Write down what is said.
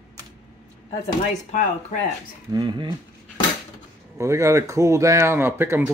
That's a nice pile of crabs. Mm-hmm. Well, they got to cool down. I'll pick them.